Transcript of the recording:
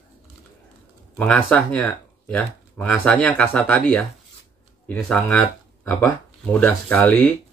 Mengasahnya ya, mengasahnya yang kasar tadi ya. Ini sangat mudah sekali.